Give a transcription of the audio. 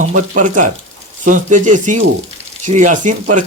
अहमद परकार, संस्थेचे CEO Shri Yasin.